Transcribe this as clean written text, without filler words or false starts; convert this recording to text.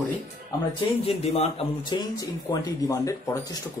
আমরা change in demand এবং change in quantity demanded পড়ার চেষ্টা করব।